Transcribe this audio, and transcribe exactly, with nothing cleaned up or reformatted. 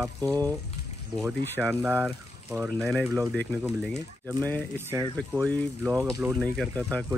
आपको बहुत ही शानदार और नए नए ब्लॉग देखने को मिलेंगे। जब मैं इस चैनल पे कोई ब्लॉग अपलोड नहीं करता था, कोई।